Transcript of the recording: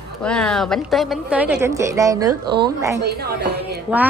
Wow, bánh tới cô chú anh chị đây, nước uống đây. Wow.